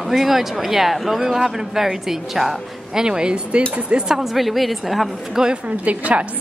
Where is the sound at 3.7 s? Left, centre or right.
Right.